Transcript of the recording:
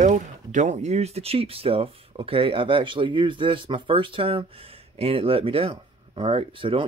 Don't use the cheap stuff, okay? I've actually used this my first time and it let me down. All right, so don't